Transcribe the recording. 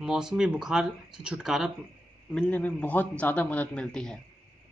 मौसमी बुखार से छुटकारा मिलने में बहुत ज़्यादा मदद मिलती है।